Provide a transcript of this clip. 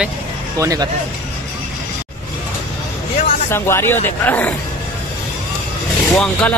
कौन है कहते संगवारी हो देखा वो अंकल।